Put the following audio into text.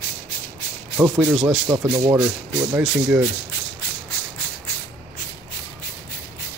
Hopefully there's less stuff in the water. Do it nice and good.